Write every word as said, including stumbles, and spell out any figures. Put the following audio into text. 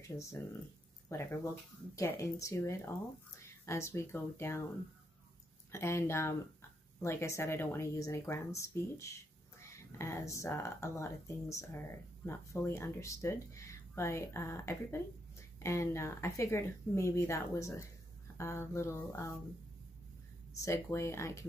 And whatever. We'll get into it all as we go down. And um, like I said, I don't want to use any grand speech, as uh, a lot of things are not fully understood by uh, everybody. And uh, I figured maybe that was a, a little um, segue I can.